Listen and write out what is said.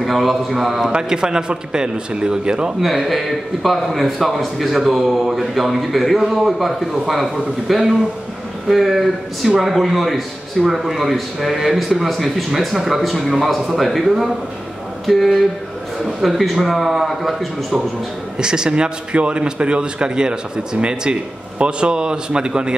Δεν κάνω λάθος για να. Υπάρχει και Final Four κυπέλλου σε λίγο καιρό. Ναι, υπάρχουν 7 αγωνιστικές για την κανονική περίοδο, υπάρχει και το Final Four του κυπέλλου. Σίγουρα είναι πολύ νωρίς. Σίγουρα είναι πολύ νωρίς. Εμείς θέλουμε να συνεχίσουμε έτσι, να κρατήσουμε την ομάδα σε αυτά τα επίπεδα και ελπίζουμε να κατακτήσουμε τους στόχους μας. Είσαι σε μια από τις πιο ώριμες περιόδους της καριέρας αυτή τη στιγμή, έτσι. Πόσο σημαντικό είναι για